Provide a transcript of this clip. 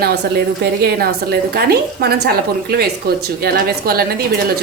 అవసరం లేదు, పెరుగు అయినా అవసరం లేదు, కానీ మనం చల్ల పునుకులు వేసుకోవచ్చు. ఎలా వేసుకోవాలనేది ఈ వీడియోలో.